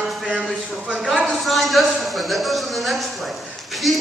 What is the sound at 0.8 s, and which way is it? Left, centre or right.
Speech, centre.